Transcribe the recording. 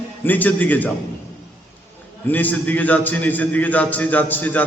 নিচের দিকে যাব, নিচের দিকে যাচ্ছি, নিচের দিকে যাচ্ছি, যাচ্ছি।